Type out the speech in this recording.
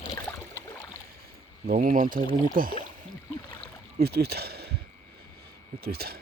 너무 많다 보니까 여기 또 있다. 여기 또 있다.